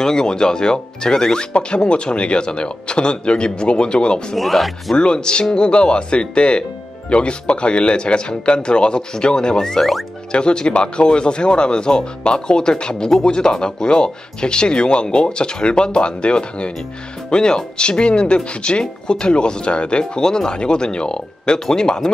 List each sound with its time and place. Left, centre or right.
0.0 s speech: left
1.9 s speech: left
4.4 s speech: centre
4.9 s speech: left
9.8 s speech: centre
10.3 s speech: left
21.6 s speech: left